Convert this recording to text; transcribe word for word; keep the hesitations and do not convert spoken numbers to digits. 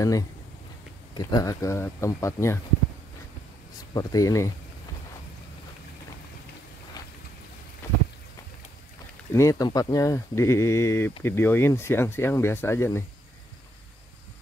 Nih kita ke tempatnya seperti ini. Ini tempatnya di videoin siang-siang biasa aja nih.